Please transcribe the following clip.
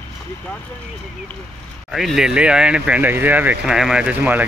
آہ لیلے آئے نیں پنڈ، اسیں تے آہ ویکھن آئے میں تے مالک۔